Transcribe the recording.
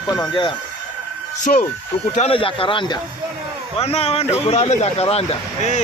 Naongea. So, tukutane Jacaranda. Tukutane Jacaranda.